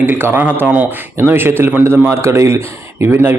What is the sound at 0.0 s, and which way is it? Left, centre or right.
Speech, right.